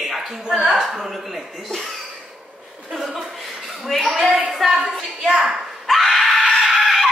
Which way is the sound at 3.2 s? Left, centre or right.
Centre.